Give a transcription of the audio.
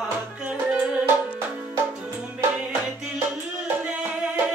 कर तुम्हें दिल ने।